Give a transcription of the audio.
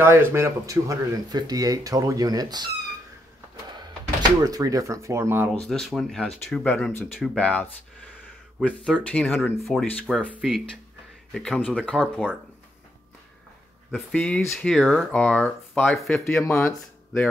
Is made up of 258 total units, 2 or 3 different floor models. This one has 2 bedrooms and 2 baths with 1,340 square feet. It comes with a carport. The fees here are $550 a month. They